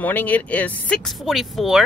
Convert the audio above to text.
Morning, it is 6:44.